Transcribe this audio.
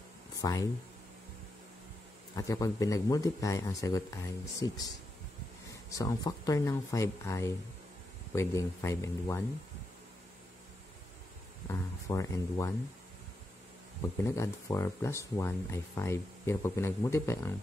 5. At kapag pinag-multiply, ang sagot ay 6. So, ang factor ng 5 ay pwedeng 5 and 1, 4 and 1. Pag pinag-add 4 plus 1 ay 5. Pero pag pinag-multiply ang